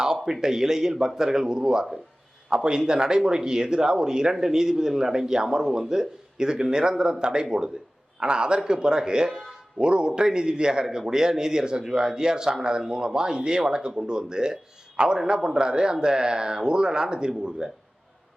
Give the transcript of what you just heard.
சாப்பிட்ட இலையில் பக்தர்கள் உருவாக்கு. அப்போ இந்த நடைமுறைக்கு எதிராக ஒரு 2 நீதிபதிகள் அடங்கிய அமர்வு வந்து இதுக்கு நிரந்தர தடை போடுது. ஆனால் அதற்கு பிறகு ஒரு ஒற்றை நீதிபதியாக இருக்கக்கூடிய நீதியரசர் GR Saminathan மூலமாக இதே வழக்கை கொண்டு வந்து அவர் என்ன பண்ணுறாரு, அந்த உருளலான்னு தீர்ப்பு கொடுக்குறாரு.